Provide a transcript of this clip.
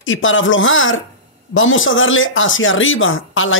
Y para aflojar, vamos a darle hacia arriba, a la